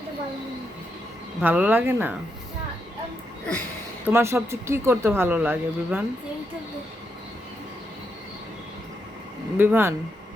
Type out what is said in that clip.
ভালো লাগে না? তোমার সবচেয়ে কি করতে ভালো লাগে বিভান? বিভান।